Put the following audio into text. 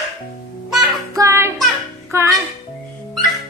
Car, car.